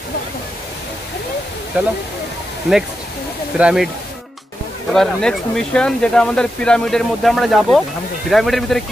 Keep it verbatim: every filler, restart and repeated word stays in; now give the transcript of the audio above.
চলো next pyramid. এবার next mission যেটা আমাদের পিরামিডের মধ্যে আমরা যাব। পিরামিডের ভিতরে।